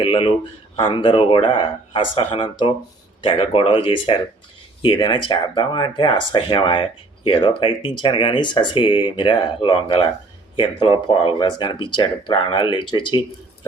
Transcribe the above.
పిల్లలు అందరూ కూడా అసహనంతో తెగ గొడవ చేశారు. ఏదైనా చేద్దామా అంటే అసహ్యమా. ఏదో ప్రయత్నించాను కానీ ససేమిరా లొంగల. ఇంతలో పోలరాజు కనిపించాడు. ప్రాణాలు లేచి వచ్చి,